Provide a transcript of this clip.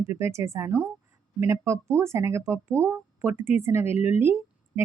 Prepare చేశాను. మినపప్పు, శనగపప్పు, పొట్టు తీసిన వెల్లుల్లి.